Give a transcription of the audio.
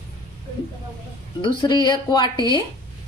दुसरी एक वाटी.